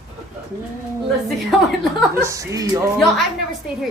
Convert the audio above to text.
Let's see how it looks. Let's see, you all. You all, I've never stayed here.